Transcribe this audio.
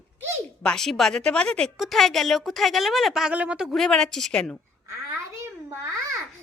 কি? বাঁশি বাজাতে বাজাতে কোথায় গেল কোথায় গেল বলে পাগলের মতো ঘুরে বেড়াচ্ছিস কেন? আরে মা।